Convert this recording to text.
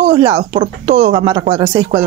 Todos lados, por todo Gamarra, cuadra 6, cuadra.